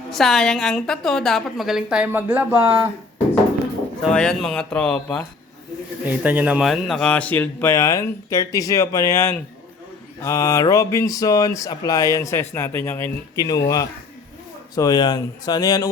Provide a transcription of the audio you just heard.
Sayang ang tato, dapat magaling tayo maglaba. So ayan mga tropa. Kita nyo naman, naka-shield pa yan. Courtesy of ano yan. Robinsons Appliances natin yung kinuha. So yan. So ano yan?